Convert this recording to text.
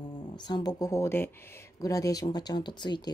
三墨法でグラデーションがちゃんとついて。